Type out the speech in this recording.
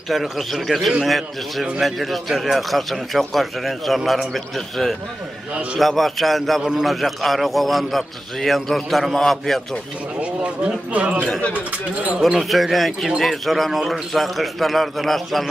Kısır geçinin etlisi, meclisleri yakasını çok kaçır insanların bitlisi. Sabah çayında bulunacak arı kovan tatlısı, yiyen dostlarıma afiyet olsun. Bunu söyleyen kim diye soran olursa kışlalardır aslanlar.